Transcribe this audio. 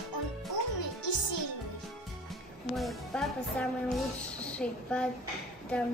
Он умный и сильный. Мой папа самый лучший, потому.